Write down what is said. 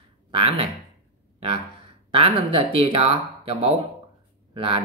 8 này. 8 chúng ta chia cho 4 là.